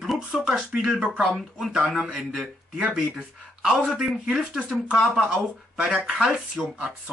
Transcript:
Blutzuckerspiegel bekommt und dann am Ende Diabetes. Außerdem hilft es dem Körper auch bei der Kalziumerzeugung.